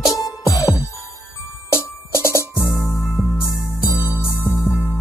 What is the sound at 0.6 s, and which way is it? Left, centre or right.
Music, left.